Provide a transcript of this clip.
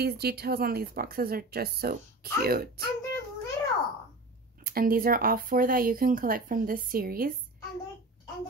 These details on these boxes are just so cute. And they're little. And these are all four that you can collect from this series. And